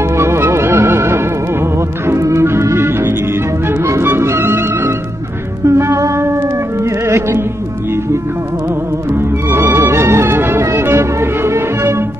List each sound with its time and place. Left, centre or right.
0.2 s music: right
9.1 s music: right